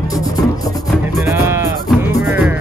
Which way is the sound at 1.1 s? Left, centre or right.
Centre.